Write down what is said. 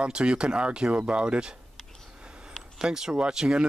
Want to, you can argue about it. Thanks for watching, and